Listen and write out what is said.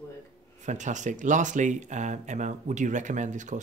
Fantastic. Lastly, Emma, would you recommend this course?